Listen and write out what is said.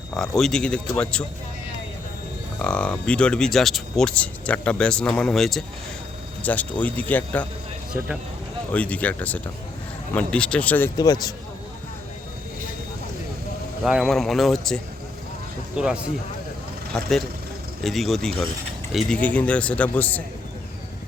আর ওই দিকে দেখতে পাচ্ছ B.B just পড়ছে, চারটা ব্যাস নামানো হয়েছে। জাস্ট ওই দিকে একটা সেট, ওই দিকে একটা সেট। আমার ডিস্টেন্সটা দেখতে পাচ্ছ, প্রায় আমার মনে হচ্ছে 70-80 হাতের এদিক ওদিক হবে। এইদিকে কিন্তু সেটা বসছে।